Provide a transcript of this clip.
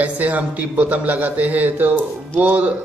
कैसे हम टिप बोतम लगाते हैं, तो वो।